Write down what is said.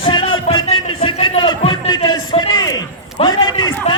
12 సెకండ్లు పూర్తి చేసుకుని మొదటి.